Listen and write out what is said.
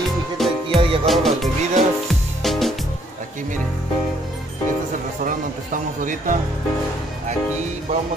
Mi gente, aquí ya llegaron las bebidas. Aquí miren, este es el restaurante donde estamos ahorita. Aquí vamos.